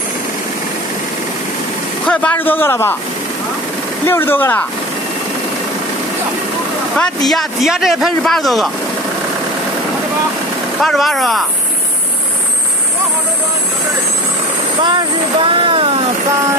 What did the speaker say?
快80多个了吧？60多个了。把底下这一排是80多个，88是吧？88，8。